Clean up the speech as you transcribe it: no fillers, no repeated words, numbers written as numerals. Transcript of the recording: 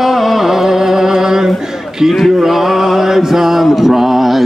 Keep your eyes on the prize.